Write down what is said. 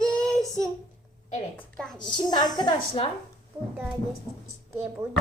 Değilsin. Evet. Şimdi arkadaşlar Bu da işte bu.